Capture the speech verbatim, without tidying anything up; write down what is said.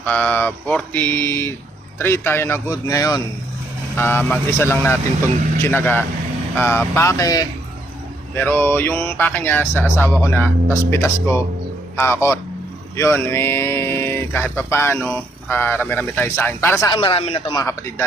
Uh, forty-three tayo na good ngayon. Ah, mag-isa lang natin itong tsinaga. Ah, pake. Pero yung pake niya sa asawa ko na, tas pitas ko, hakot. Yun, may kahit pa paano, nakarami-rami tayo sa akin. Para sa akin, marami na ito mga kapatid.